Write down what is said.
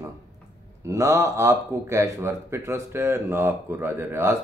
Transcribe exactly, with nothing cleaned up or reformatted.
ना आपको cash worth पे ट्रस्ट है, ना आपको राजा रियाज।